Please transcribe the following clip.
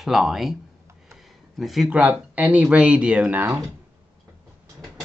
Apply. And if you grab any radio now,